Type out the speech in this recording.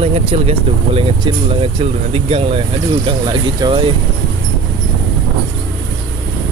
Mulai ngecil guys tuh, mulai ngecil tuh, nanti gang lah ya. Aduh, gang lagi coy.